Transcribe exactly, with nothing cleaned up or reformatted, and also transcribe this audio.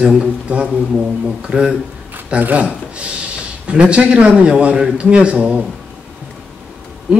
연극도 하고 뭐, 뭐 그러다가 블랙잭이라는 영화를 통해서.